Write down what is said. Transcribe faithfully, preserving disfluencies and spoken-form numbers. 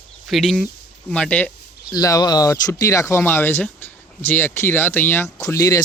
Feeding માટે લાવ છૂટી રાખવામાં આવે છે, જે આખી રાત અહીંયા ખુલ્લી રહેશે.